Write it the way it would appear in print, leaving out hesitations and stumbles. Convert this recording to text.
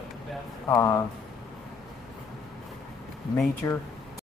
Major.